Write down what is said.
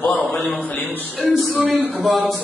هما اللي ما مخلينكش. المسؤولين الكبار.